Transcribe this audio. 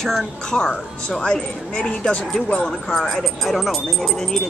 Turn car. So maybe he doesn't do well in a car. I don't know. Maybe they needed.